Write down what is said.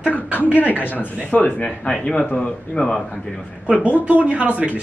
全く関係ない会社なんですよね。そうですね。はい。今は関係ありません。これ冒頭に話すべきで。